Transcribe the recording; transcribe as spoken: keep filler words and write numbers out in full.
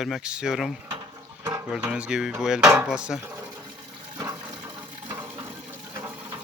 Vermek istiyorum. Gördüğünüz gibi bu el pompası.